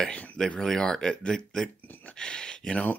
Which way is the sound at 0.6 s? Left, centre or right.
Centre.